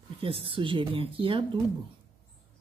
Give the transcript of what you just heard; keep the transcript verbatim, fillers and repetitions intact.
Porque essa sujeirinha aqui é adubo.